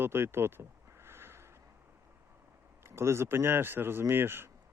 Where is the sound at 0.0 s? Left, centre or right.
Right.